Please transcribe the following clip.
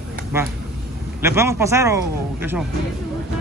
Va. ¿Le podemos pasar o qué show?